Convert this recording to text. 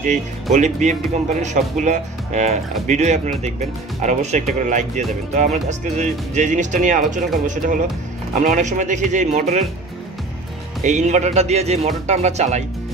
এই olive BFD কোম্পানির সবগুলো ভিডিও আপনারা দেখবেন আর অবশ্যই একটা করে লাইক দিয়ে যাবেন। তো আমরা আজকে যে জিনিসটা নিয়ে আলোচনা করবো সেটা হলো, আমরা অনেক সময় দেখি যে এই মোটরের এই ইনভার্টারটা দিয়ে যে মোটরটা আমরা চালাই,